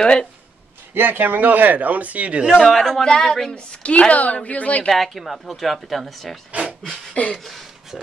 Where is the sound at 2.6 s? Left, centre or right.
Centre.